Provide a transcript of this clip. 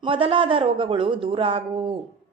ಮೊದಲಾದ ರೋಗಗಳು ದೂರ ಆಗುವುವು.